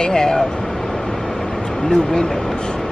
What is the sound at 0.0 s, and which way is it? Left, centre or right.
Speech, left.